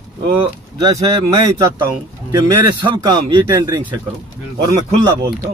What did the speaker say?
तो जैसे मैं ही चाहता हूँ कि मेरे सब काम ई टेंडरिंग से करो और मैं खुला बोलता हूँ।